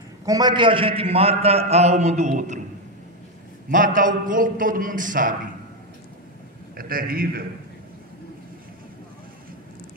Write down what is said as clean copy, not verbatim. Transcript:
Como é que a gente mata a alma do outro? Matar o corpo, todo mundo sabe. É terrível.